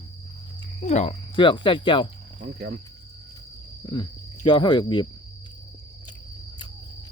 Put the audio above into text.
เสือกใส่แจ่ว ของแถม แจ่วเฮาอยากบีบ